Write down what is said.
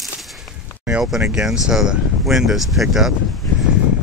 We open again, so the wind has picked up.